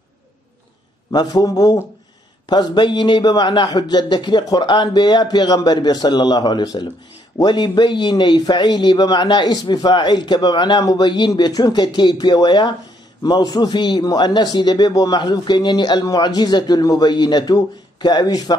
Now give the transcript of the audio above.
مفهوم بو؟ پس بيني بمعنى حجة دكري قرآن بيا پیغمبر بي صلى الله عليه وسلم. ولي بيني فعيلي بمعنى اسم فاعل كبمعنى مبين بي چونك تي بيويا موصوفي مؤنثي دبي بو محذوف كينيني المعجزة المبينة كأويش.